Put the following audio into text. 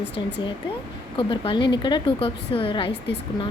Consistency అయితే కొబ్బరి పాలు. నేను ఇక్కడ 2 కప్స్ రైస్ తీసుకున్నాను.